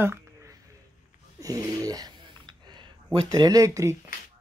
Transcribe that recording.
Western Electric.